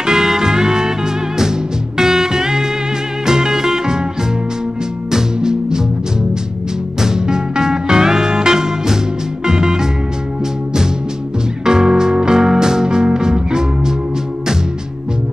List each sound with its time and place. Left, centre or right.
0.0 s music: centre
5.1 s music: right
7.0 s music: right
11.6 s music: right